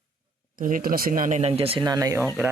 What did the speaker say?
So, dito na si nanay, nandyan si nanay, oh.